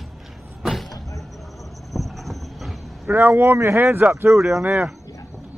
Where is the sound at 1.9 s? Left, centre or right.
Centre.